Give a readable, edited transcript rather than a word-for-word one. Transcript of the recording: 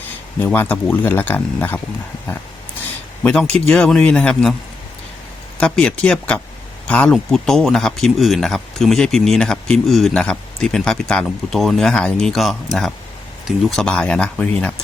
เนื้อว่านตะบูเลือดละกันนะครับผมนะ ไม่ต้องคิดเยอะพวกนี้นะครับเนาะ ถ้าเปรียบเทียบกับพระหลวงปู่โตนะครับ พิมพ์อื่นนะครับ คือไม่ใช่พิมพ์นี้นะครับ พิมพ์อื่นนะครับ ที่เป็นพระปิตาหลวงปู่โตเนื้อหาอย่างนี้ก็นะครับ ถึงยุคสบายอะนะพี่นะครับ